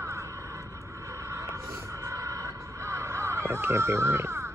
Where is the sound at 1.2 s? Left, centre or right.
Right.